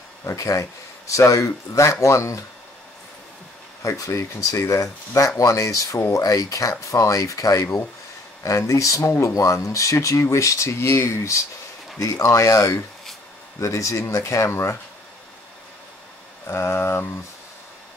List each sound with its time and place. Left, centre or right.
0.2 s speech: left
3.8 s speech: left
8.4 s speech: left
12.0 s speech: left
16.4 s speech: left